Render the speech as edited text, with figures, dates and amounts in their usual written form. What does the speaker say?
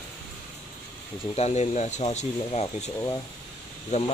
Thì chúng ta nên cho chim nó vào cái chỗ râm.